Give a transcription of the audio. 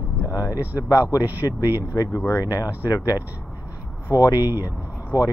This is about what it should be in February now, instead of that 40 and 40.